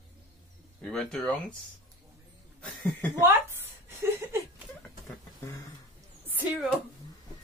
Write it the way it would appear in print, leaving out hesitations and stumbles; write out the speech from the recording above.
We went to Rungs. What? Zero.